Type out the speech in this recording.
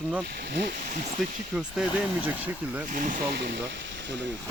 Bu üstteki kösteğe değmeyecek şekilde bunu saldığımda şöyle göstereyim.